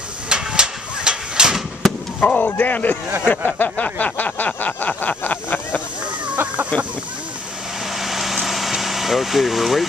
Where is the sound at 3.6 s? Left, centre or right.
Left.